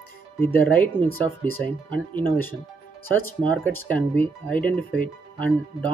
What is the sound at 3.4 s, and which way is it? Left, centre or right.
Speech, centre.